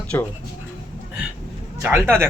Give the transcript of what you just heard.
চালটা।